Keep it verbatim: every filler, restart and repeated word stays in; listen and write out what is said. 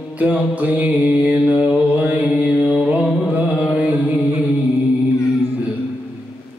للمتقين غير بعيد.